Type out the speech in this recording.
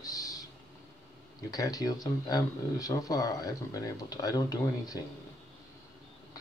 You can't heal them? So far, I haven't been able to. I don't do anything.